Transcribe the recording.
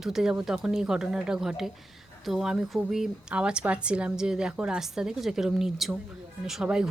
ধুতে যাব তখনই এই ঘটনাটা ঘটে। তো আমি খুবই আওয়াজ পাচ্ছিলাম যে দেখো রাস্তা দেখেছো কীরকম নির্ঝুম, মানে সবাই।